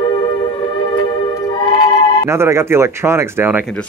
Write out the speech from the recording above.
Now that I got the electronics down, I can just